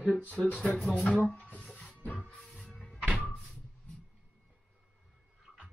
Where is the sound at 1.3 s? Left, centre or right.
Centre.